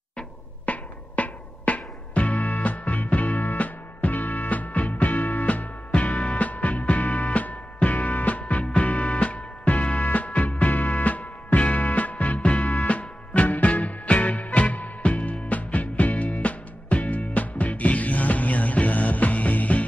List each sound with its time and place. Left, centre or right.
0.7 s music: left